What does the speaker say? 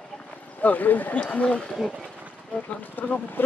អឺលឿនតិចមើល។